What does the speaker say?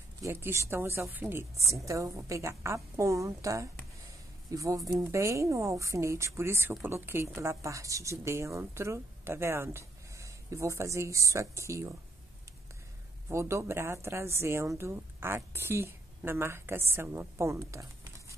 E aqui estão os alfinetes. Então, eu vou pegar a ponta e vou vir bem no alfinete, por isso que eu coloquei pela parte de dentro, tá vendo? E vou fazer isso aqui, ó. Vou dobrar trazendo aqui na marcação a ponta.